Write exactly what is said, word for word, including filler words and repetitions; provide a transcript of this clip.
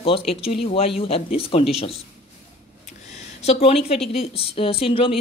Cause actually why you have these conditions. So chronic fatigue uh, syndrome.